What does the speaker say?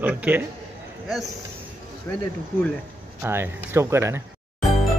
Okay. Yes, twende tukule. Haya, stop kara ne.